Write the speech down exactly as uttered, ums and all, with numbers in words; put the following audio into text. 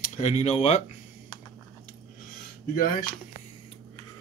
And you know what? You guys,